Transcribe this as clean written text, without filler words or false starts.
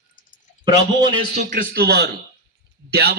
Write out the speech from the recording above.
ప్రభువు యేసుక్రీస్తు వారు.